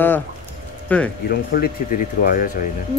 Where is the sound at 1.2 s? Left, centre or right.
Left.